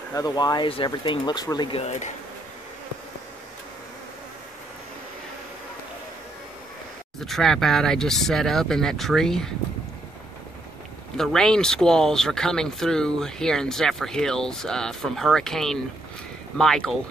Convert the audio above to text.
Otherwise, everything looks really good. The trap out I just set up in that tree. The rain squalls are coming through here in Zephyrhills from Hurricane Michael.